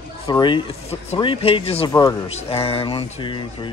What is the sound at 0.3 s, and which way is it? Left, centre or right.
Speech, centre.